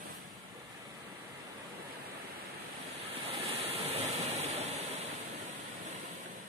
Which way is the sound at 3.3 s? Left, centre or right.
Right.